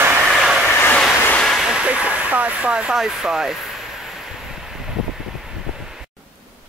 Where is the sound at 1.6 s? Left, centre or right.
Centre.